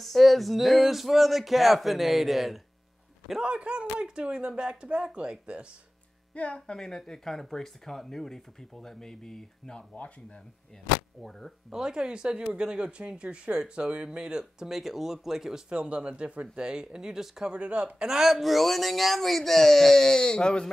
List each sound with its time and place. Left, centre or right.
0.0 s speech: centre
3.4 s speech: right
6.3 s speech: left
6.8 s speech: centre
9.8 s speech: left
11.1 s speech: centre
11.7 s speech: centre
14.6 s speech: centre
15.7 s speech: right
17.5 s speech: right
18.0 s speech: centre
18.4 s speech: centre; by 20.6 s left